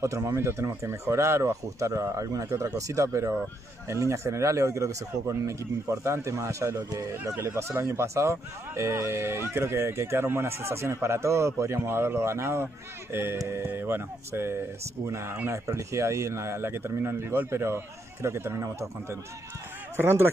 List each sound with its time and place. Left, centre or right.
0.0 s a man's voice: right